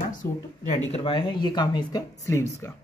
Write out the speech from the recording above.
Suit ready करवाया है। ये काम है इसका स्लीव्स का।